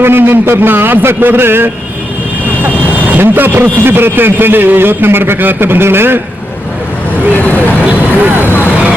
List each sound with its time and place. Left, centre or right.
0.0 s speech: right
2.6 s speech: right
7.3 s vehicle: left